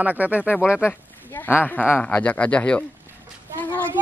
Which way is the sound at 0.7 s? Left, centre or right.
Left.